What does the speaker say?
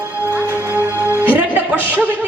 হিরণ্যকশ্যপের।